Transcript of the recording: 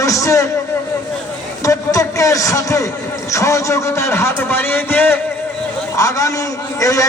বসছে, প্রত্যেকের সাথে সহযোগিতার হাত বাড়িয়ে দিয়ে আগামী এই।